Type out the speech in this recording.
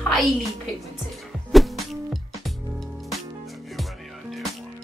Highly pigmented. Have you any idea why?